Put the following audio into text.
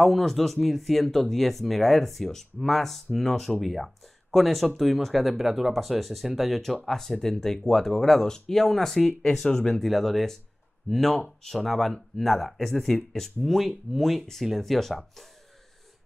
A unos 2110 MHz, más no subía. Con eso obtuvimos que la temperatura pasó de 68 a 74 grados y aún así esos ventiladores no sonaban nada, es decir, es muy muy silenciosa.